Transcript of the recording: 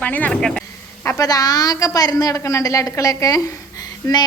പണി നടക്കട്ടെ. അപ്പോൾ അതാകെ പരന്ന് കിടക്കണുണ്ടല്ലോ അടുക്കളയൊക്കെ. ഇന്ന്.